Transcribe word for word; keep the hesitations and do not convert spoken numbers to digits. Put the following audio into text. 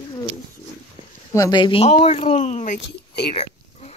What, baby? I'll work on my cake later.